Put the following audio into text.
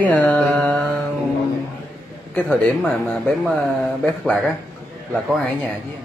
Cái thời điểm mà bé thất lạc á là có ai ở nhà chứ?